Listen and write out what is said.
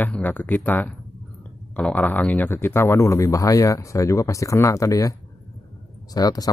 Nggak ke kita. Kalau arah anginnya ke kita, waduh lebih bahaya. Saya juga pasti kena tadi ya. Saya.